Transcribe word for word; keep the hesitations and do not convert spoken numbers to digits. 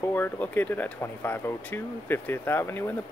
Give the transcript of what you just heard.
Ford, located at twenty-five oh two fiftieth Avenue in the